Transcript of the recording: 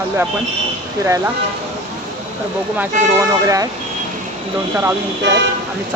चाललो आहे आपण फिरायला. तर बघू, माझ्यासोबत रोहन वगैरे आहे, दोन चार अजून मित्र आहेत. आम्ही.